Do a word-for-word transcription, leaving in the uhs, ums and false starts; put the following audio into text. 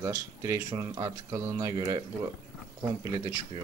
Direksiyonun artık kalınlığına göre bu komple de çıkıyor.